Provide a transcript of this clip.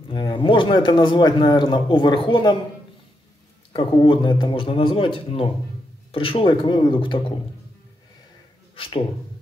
Можно это назвать, наверное, оверхоном, как угодно это можно назвать, но пришел я к выводу к такому, что